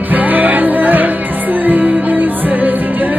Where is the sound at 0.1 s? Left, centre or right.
Right.